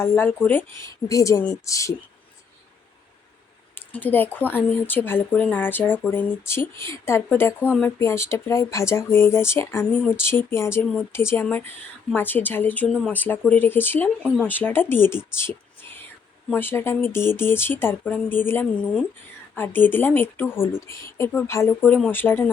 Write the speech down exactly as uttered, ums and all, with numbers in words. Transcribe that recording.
লাল করে ভেজে নিচ্ছি। তো দেখো, আমি হচ্ছে ভালো করে নাড়াচাড়া করে নিচ্ছি। তারপর দেখো, আমার পেঁয়াজটা প্রায় ভাজা হয়ে গেছে। আমি হচ্ছে এই পেঁয়াজের মধ্যে যে আমার মাছের ঝালের জন্য মশলা করে রেখেছিলাম, ওই মশলাটা দিয়ে দিচ্ছি। মশলাটা আমি দিয়ে দিয়েছি। তারপর আমি দিয়ে দিলাম নুন আর দিয়ে দিলাম একটু হলুদ। এরপর ভালো করে মশলাটা।